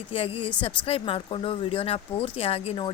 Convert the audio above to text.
ರೀತಿಯಾಗಿ ಸಬ್ಸ್ಕ್ರೈಬ್ ಮಾಡಿಕೊಂಡು ವಿಡಿಯೋನ ಪೂರ್ತಿಯಾಗಿ ನೋಡಿ.